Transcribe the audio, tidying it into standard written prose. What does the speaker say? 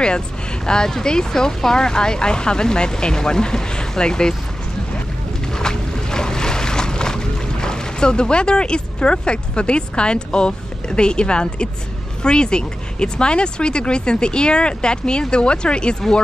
Today so far I haven't met anyone like this. So the weather is perfect for this kind of the event. It's freezing. It's -3 degrees in the air. That means the water is warm.